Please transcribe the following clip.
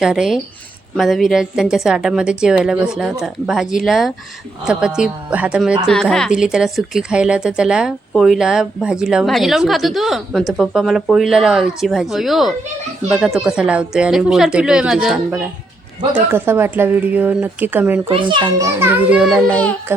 अरे, माझा विराज त्यांच्या ताटामध्ये जेवायला बसला होता. भाजीला चपाती हातामध्ये तू घास दिली त्याला सुकी खायला, तर त्याला पोळीला भाजी लावून खायची भाजी लावून खातो होती. तू? म्हणतो, पप्पा, मला पोळीला लावायची भाजी. होयो. बघा तो कसा लावतोय आणि लय हुशार पिल्लू आहे बोलतोय पण किती माझं. छान बघा. तर कसा वाटला व्हिडिओ नक्की कमेंट करून सांगा आणि व्हिडिओला लाईक.